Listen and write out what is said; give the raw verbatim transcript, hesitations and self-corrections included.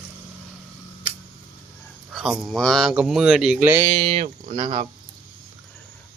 ค่ำมาก็มืดอีกแล้วนะครับ